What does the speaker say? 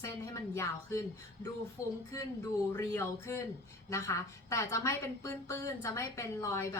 ส้นให้มันยาวขึ้น ดูฟุ้งขึ้น ดูเรียวขึ้นนะคะ แต่จะไม่เป็นปื้นๆ จะไม่เป็นรอยแบบ